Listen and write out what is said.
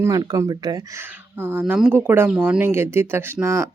ಮಾಡ್ಕೊಂಬಿಟ್ರೆ ನಮಗೂ ಕೂಡ ಮಾರ್ನಿಂಗ್ ಎದ್ದಿದ ತಕ್ಷಣ.